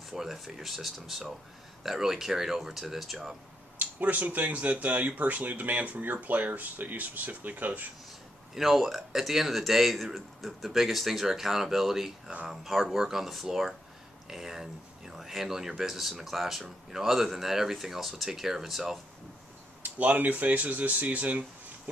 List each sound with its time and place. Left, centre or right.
0.1 s speech: centre
3.7 s speech: right
8.5 s speech: centre
19.8 s speech: right